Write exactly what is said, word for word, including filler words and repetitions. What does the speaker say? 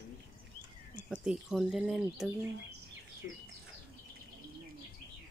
ปกติคนจะแน่นตึง